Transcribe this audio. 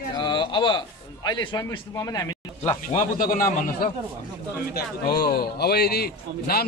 अब अहिले स्वयम्भू स्तूपमा पनि हामी ल उहाँ बुद्धको नाम भन्नुहोस् त। हो, अब यदि नाम।